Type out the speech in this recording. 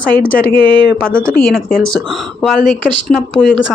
Side జరిగే పద్ధతులు ఈయనకు తెలుసు. వాళ్ళది కృష్ణ పూజకు.